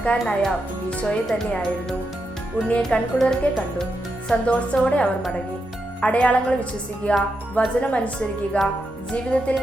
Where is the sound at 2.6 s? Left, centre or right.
Left.